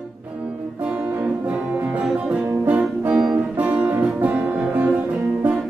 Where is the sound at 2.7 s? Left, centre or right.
Right.